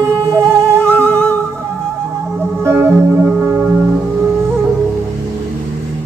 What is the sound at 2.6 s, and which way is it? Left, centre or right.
Music, right.